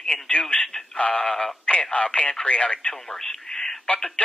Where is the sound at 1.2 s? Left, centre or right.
Centre.